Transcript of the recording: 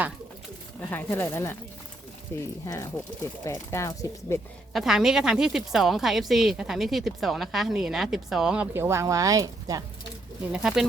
กระถางเท่าไหร่แล้วน่ะ4 5 6 7 8 9 10 11กระถางนี้กระถางที่12ค่ะ FC กระถางนี้ที่12นะคะ นี่นะ12เอาเขียววางไว้จ้ะ นี่นะคะเป็น